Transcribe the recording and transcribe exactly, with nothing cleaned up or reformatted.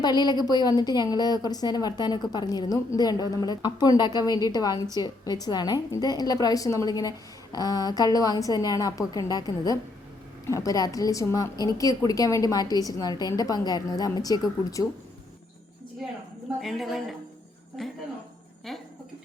പള്ളിയിലൊക്കെ പോയി വന്നിട്ട് ഞങ്ങൾ കുറച്ച് നേരം വർത്താനമൊക്കെ പറഞ്ഞിരുന്നു. ഇത് കണ്ടോ, നമ്മൾ അപ്പം ഉണ്ടാക്കാൻ വേണ്ടിയിട്ട് വാങ്ങിച്ച് വെച്ചതാണ്. ഇത് എല്ലാ പ്രാവശ്യവും നമ്മളിങ്ങനെ ആ, കള്ള് വാങ്ങിച്ച് തന്നെയാണ് അപ്പമൊക്കെ ഉണ്ടാക്കുന്നത്. അപ്പോൾ രാത്രിയിൽ ചുമ്മാ എനിക്ക് കുടിക്കാൻ വേണ്ടി മാറ്റി വെച്ചിരുന്നതാണ് കേട്ടോ. എന്റെ പങ്കായിരുന്നു ഇത്. അമ്മച്ചിയൊക്കെ കുടിച്ചു. വേണ്ട വേണ്ട.